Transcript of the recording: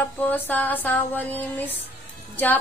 Po sa asawa ni Miss.